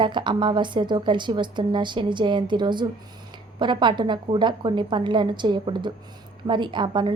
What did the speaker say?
అమావాస్యతో కలిసి వస్తున్న శని జయంతి రోజు పొరపాటున కూడా కొన్ని పనులను చేయకూడదు. మరి ఆ పనులు.